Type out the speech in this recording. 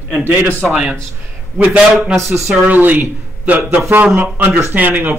and data science without necessarily the firm understanding of